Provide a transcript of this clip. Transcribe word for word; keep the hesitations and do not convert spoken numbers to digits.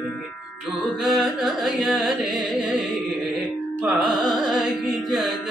ಯುಗನಯನೆ ಪಾಹಿ ಜಗ.